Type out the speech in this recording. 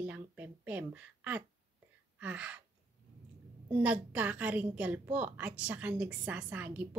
Pempem at nagkakaringkel po at saka nagsasagi po.